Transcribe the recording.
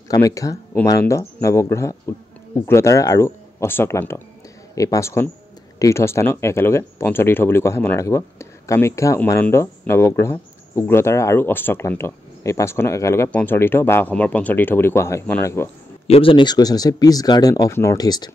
কামাখ্যা, উমানন্দ, নৱগ্ৰহ, উগ্ৰতাৰা আৰু অশ্বক্লান্ত, এই পাঁচখন তীৰ্থস্থানক একেলগে পঞ্চতীৰ্থ বুলি কোৱা হয়, মনত ৰাখিব। কামাখ্যা, উমানন্দ, নৱগ্ৰহ, উগ্ৰতাৰা আৰু অশ্বক্লান্ত, এই পাঁচখনক একেলগে পঞ্চতীৰ্থ বা অসমৰ পঞ্চতীৰ্থ বুলি কোৱা হয়, মনত ৰাখিব। ইয়াৰ পিছত নেক্সট কুৱেশ্যন আছে, Peace Garden of North East।